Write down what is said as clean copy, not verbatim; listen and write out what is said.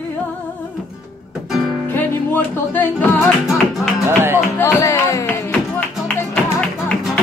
Que mi muerto tenga calma. ¡Ole! Que mi muerto tenga calma.